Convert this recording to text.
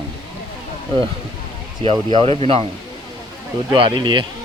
เออ เสียวเดียวเด้อพี่น้อง สุดยอดอีหลี